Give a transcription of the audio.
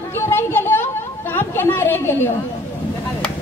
के रह गेलियो, काम के ना रह गेलियो।